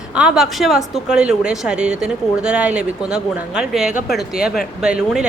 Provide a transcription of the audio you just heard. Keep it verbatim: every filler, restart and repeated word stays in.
ആ ഭക്ഷ്യവസ്തുക്കളിലൂടെ ശരീരത്തിന് കൂടുതലായി ലഭിക്കുന്ന ഗുണങ്ങൾ രേഖപ്പെടുത്തിയ ബലൂണിലെല്ലാം.